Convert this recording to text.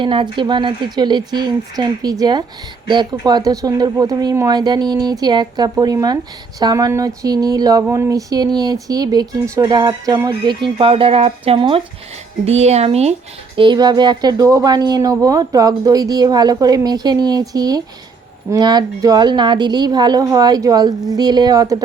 আজকে বানাতে চলেছি ইনস্ট্যান্ট পিৎজা। দেখো কত সুন্দর। প্রথমেই ময়দা নিয়ে নিয়েছি 1 কাপ পরিমাণ, সামান্য চিনি লবণ মিশিয়ে নিয়েছি, baking soda half চামচ, baking powder half চামচ দিয়ে আমি এইভাবে একটা ডো বানিয়ে নেবো। টক দই দিয়ে ভালো করে মেখে নিয়েছি। আর জল না দিলেই ভালো হয়, জল দিলে অতটা।